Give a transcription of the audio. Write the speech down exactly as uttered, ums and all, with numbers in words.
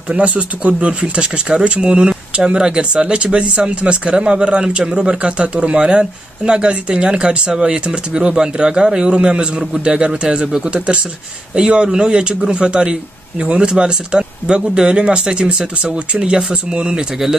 እና ሶስት ኮድ ዶልፊን ተሽከርካሪዎች መሆኑንም ጨምራ ገልጻለች። በዚህ ሳምንት መስከረም አበራንም ጨምሮ በርካታ ጦርማንያን እና ጋዜጠኛን ከአዲስ አበባ የትምህርት ቢሮ ባንዲራ ጋር የኦሮሚያ መዝሙር ጉዳይ ጋር በተያያዘ በቁጥጥር ስር እየዋሉ ነው። የችግሩን ፈጣሪ የሆኑት ባለስልጣን በጉዳዩ ላይ አስተያየት የሚሰጡ ሰዎችን እያፈሱ መሆኑን የተገለጸው።